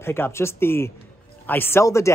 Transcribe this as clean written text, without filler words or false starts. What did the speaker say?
Pick up just the, I sell the deck.